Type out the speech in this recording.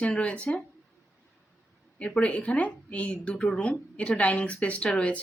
রয়েছে। এরপরে এখানে এই দুটো রুম, এটা ডাইনিং স্পেসটা রয়েছে।